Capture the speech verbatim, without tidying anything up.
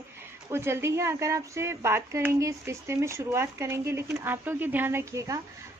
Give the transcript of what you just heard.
वो जल्दी ही आकर आपसे बात करेंगे, इस रिश्ते में शुरुआत करेंगे। लेकिन आप लोग ये ध्यान रखिएगा।